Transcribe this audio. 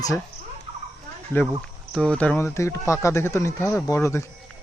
আছে লেবু, তো তার মধ্যে থেকে একটু পাকা দেখে তো নিতে হবে, বড় দেখে।